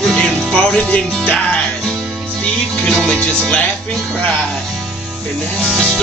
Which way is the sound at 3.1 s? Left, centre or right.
Left.